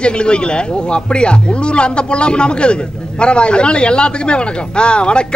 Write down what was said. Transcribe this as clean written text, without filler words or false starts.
எங்களுக்கு வைக்கல. ஓஹோ அப்படியா? உள்ளூர்ல அந்த பொல்லாப்பு நமக்கு எதுக்கு? பரவாயில்லை. அதனால எல்லாத்துக்குமே வணக்கம். வணக்கம்.